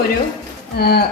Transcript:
ഒരു.